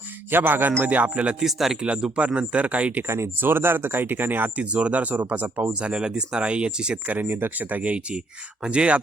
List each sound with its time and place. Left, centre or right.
0.3 s speech: right
0.9 s speech: right
1.4 s speech: centre
2.1 s speech: right
3.4 s speech: right
5.8 s speech: centre
7.1 s speech: right